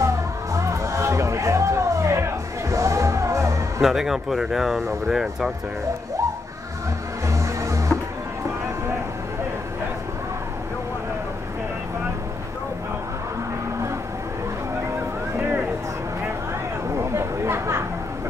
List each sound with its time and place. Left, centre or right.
0.0 s music: right
3.8 s speech: centre
7.2 s music: right
15.3 s a sound: right
16.9 s chatter: right